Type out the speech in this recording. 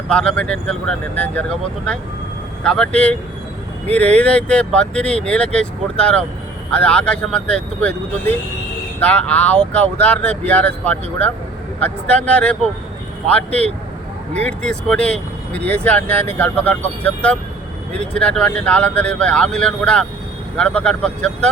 Parliament ఎన్నికలు కూడా నిర్ణయం జరగబోతున్నాయి. కాబట్టి మీరు ఏదైతే బంతిని నేలకేసి కొడతారో అది ఆకాశం అంతా ఎత్తుకు ఎదుగుతుంది. ఆ ఒక్క ఉదాహరణ బీఆర్ఎస్ పార్టీ కూడా ఖచ్చితంగా రేపు పార్టీ లీడ్ తీసుకొని మీరు చేసే అన్యాయాన్ని గడప గడపకు చెప్తాం. మీరు ఇచ్చినటువంటి 420 హామీలను కూడా గడప గడపకు చెప్తాం.